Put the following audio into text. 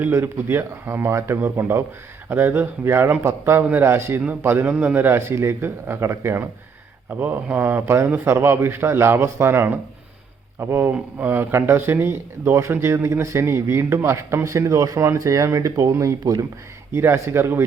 ഒരു പുതിയ മാറ്റം ഇവർക്കുണ്ടാവും. അതായത് വ്യാഴം 10 എന്ന രാശിയിൽ നിന്ന് 11 എന്ന രാശിയിലേക്ക് കടക്കുകയാണ്. അപ്പോൾ 11 സർവാഭീഷ്ട ലാഭസ്ഥാനമാണ്. അപ്പോൾ കണ്ടശനി ദോഷം ചെയ്ത് നിൽക്കുന്ന ശനി വീണ്ടും അഷ്ടമശനി ദോഷമാണ് ചെയ്യാൻ വേണ്ടി പോകുന്നെങ്കിൽ പോലും ഈ രാശിക്കാർക്ക്